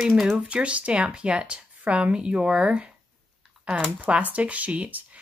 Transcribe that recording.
Removed your stamp yet from your plastic sheet.